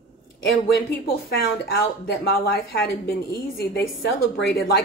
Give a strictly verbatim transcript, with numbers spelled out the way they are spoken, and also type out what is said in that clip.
And when people found out that my life hadn't been easy, they celebrated like